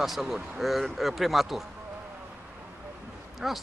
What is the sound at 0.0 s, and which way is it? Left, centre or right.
Speech, centre.